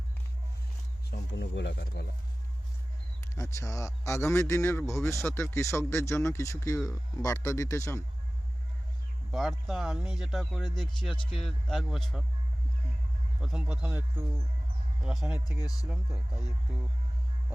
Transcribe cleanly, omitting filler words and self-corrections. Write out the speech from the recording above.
সম্পূর্ণ গোলাকার কলা। আচ্ছা, আগামী দিনের ভবিষ্যতের কৃষকদের জন্য কিছু কি বার্তা দিতে চান? বার্তা আমি যেটা করে দেখছি আজকে এক বছর, প্রথম প্রথম একটু রাসায়নিক থেকে এসেছিলাম তো, তাই একটু।